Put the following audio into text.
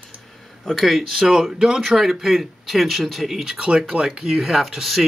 Okay, so don't try to pay attention to each click like you have to see